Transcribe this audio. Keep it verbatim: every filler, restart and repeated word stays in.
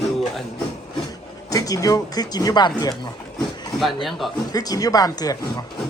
ดูอัน คือกินอยู่คือกินอยู่บ้านเกิดเนาะ บ้านยังก็ คือกินอยู่บ้านเกิดเนาะ